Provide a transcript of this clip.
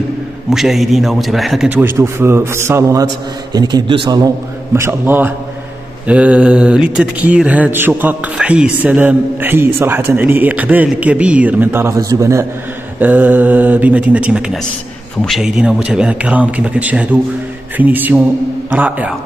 مشاهدينا ومتابعينا، حنا كنتواجدوا في الصالونات، يعني كاين deux salons ما شاء الله. للتذكير هاد الشقق في حي السلام، حي صراحة عليه إقبال كبير من طرف الزبناء بمدينة مكناس. فمشاهدينا ومتابعينا الكرام، كما كتشاهدوا finition رائعة.